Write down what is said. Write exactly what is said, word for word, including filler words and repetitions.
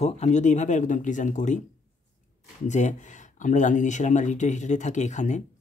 আমি যদি এইভাবে অ্যালগরিদম ডিজাইন করি যে আমরা জানি ইনিশিয়াল আমার রেডিয়েটর হিটারে থাকে এখানে।